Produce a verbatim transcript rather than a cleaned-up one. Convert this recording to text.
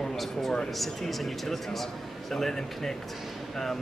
For cities and utilities that let them connect um,